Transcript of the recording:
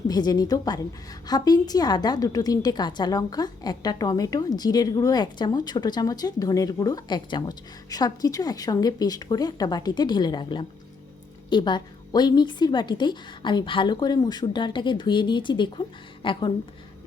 ভেজে নিতেও পারেন। হাফ ইঞ্চি আদা, দুটো তিনটে কাঁচা লঙ্কা, একটা টমেটো, জিরের গুঁড়ো 1 চামচ, ছোটো চামচের ধনের গুঁড়ো 1 চামচ, সব কিছু একসঙ্গে পেস্ট করে একটা বাটিতে ঢেলে রাখলাম। এবার ওই মিক্সির বাটিতেই আমি ভালো করে মুসুর ডালটাকে ধুয়ে নিয়েছি। দেখুন এখন।